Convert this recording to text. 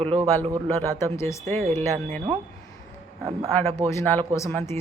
వాళ్ళ ఊర్లో రథం చేస్తే వెళ్ళాను నేను. ఆడ భోజనాల కోసం అని.